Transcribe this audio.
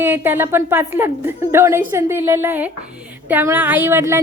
त्याला पण 5 लाख डोनेशन दिलेलं आहे. त्यामुळे आई वडिलांची.